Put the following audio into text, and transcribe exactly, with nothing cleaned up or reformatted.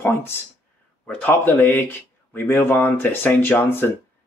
Points. We're top of the league. We move on to Saint Johnstone.